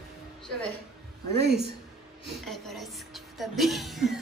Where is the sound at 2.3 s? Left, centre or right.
Centre.